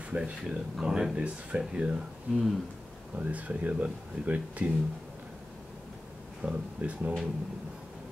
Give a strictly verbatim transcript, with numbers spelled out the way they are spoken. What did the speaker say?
Flesh here. Normally there's fat here. Mm. Uh, there's fat here, but it's very thin. Uh, there's no.